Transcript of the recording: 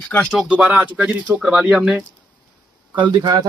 इसका स्टॉक दोबारा आ चुका है जी, स्टॉक करवा लिया हमने, कल दिखाया था।